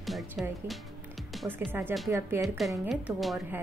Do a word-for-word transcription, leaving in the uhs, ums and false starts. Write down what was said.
बढ़ जाएगी। उसके साथ जब भी आप पेयर करेंगे तो वो और।